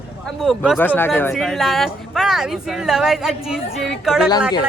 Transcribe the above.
આ bogus bogus ના કહેવાય. સીલ લાયા, પણ આવી સીલ લવાય? આ ચીઝ જેવી કડક પેલાને કે. લાકડા.